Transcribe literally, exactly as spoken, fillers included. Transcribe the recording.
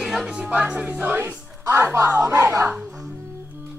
Της υπάρξεως της ζωής, Α, Ω.